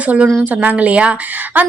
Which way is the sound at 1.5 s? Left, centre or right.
Right.